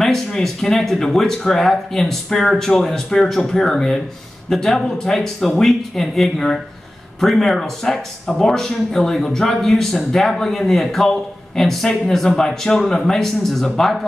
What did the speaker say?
Masonry is connected to witchcraft in a spiritual pyramid. The devil takes the weak and ignorant. Premarital sex, abortion, illegal drug use, and dabbling in the occult and Satanism by children of Masons is a byproduct.